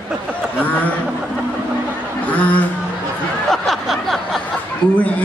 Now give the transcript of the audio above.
Gue.